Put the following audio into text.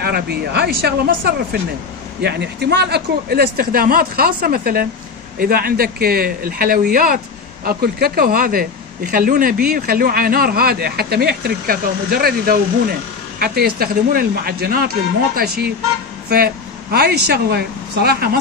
العربية. هاي الشغلة ما تصرف لنا، يعني احتمال اكو لها استخدامات خاصة، مثلا إذا عندك الحلويات اكو الكاكاو هذا يخلونه بيه ويخلوه على نار هادئة حتى ما يحترق الكاكاو، مجرد يذوبونه حتى يستخدمونه للمعجنات للموطه شيء. فهاي الشغلة بصراحة ما.